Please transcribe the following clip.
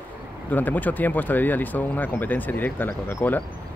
Durante mucho tiempo esta bebida le hizo una competencia directa a la Coca-Cola.